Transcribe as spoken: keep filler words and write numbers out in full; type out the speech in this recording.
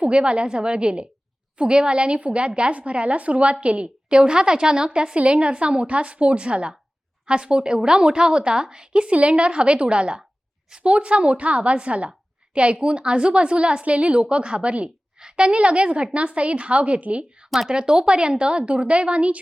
फुगेवाल्याजवळ गेले. फुगेवाल्यानी फुग्यात गॅस भरायला सुरुवात केली. तेवढ्यात अचानक त्या सिलेंडरचा मोठा स्फोट झाला. हा स्फोट एवढा मोठा होता की सिलेंडर हवेत उडाला. स्फोटचा मोठा आवाज झाला. ते ऐकून आजूबाजूला असलेली लोक घाबरली. त्यांनी लगेच घटनास्थळी धाव घेतली. मात्र तोपर्यंत दुर्दैवानी.